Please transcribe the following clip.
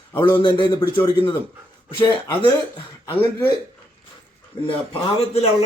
അവൾ വന്ന് എന്റെ കയ്യിൽ നിന്ന് പിടിച്ചു പറിക്കുന്നതും. പക്ഷേ അത് അങ്ങനെ പിന്നെ ഭാവത്തിൽ അവളുടെ.